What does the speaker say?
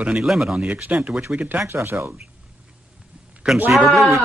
Put any limit on the extent to which we could tax ourselves. Conceivably, we